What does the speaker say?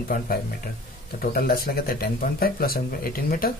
5 meter। ତ ଟୋଟାଲ ଆସିଲା କେତେ? 10.5 plus 18 meter।